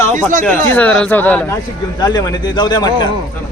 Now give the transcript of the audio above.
फक्त. 30,000ला सौदा आला. नाशिक घेऊन चालले म्हणे ते, जाऊ द्या म्हटलं.